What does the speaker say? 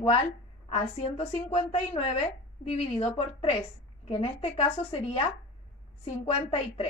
Igual a 159 dividido por 3, que en este caso sería 53.